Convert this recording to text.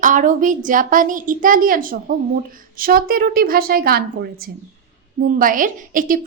আরবি, জাপানি, ইতালিয়ান সহ মোট 17টি ভাষায় গান করেছেন। মুম্বাইয়ের একটি